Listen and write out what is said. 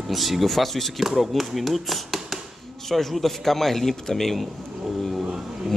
Consigo. Eu faço isso aqui por alguns minutos. Isso ajuda a ficar mais limpo também o